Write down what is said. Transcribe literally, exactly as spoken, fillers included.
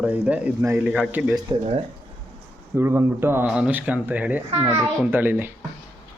ಇದೆ, ಇದನ್ನ ಇಲ್ಲಿಗೆ ಹಾಕಿ ಬೇಯಿಸ್ತಾ ಇದ್ದಾಳೆ. ಇವಳು ಬಂದ್ಬಿಟ್ಟು ಅನುಷ್ಕಾ ಅಂತ ಹೇಳಿ. ನೋಡ್ರಿ, ಕುಂತಾಳಿ ಇಲ್ಲಿ.